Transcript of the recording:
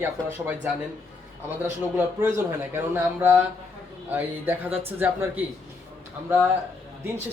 আপনারা সবাই জানেন, আমাদের আসলে ওগুলোর প্রয়োজন হয় না, কেননা আমরা এই দেখা যাচ্ছে যে আপনার কি আমরা দিন শেষে।